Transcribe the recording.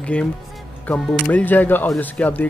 Game combo मिल जाएगा। और जैसे कि आप देख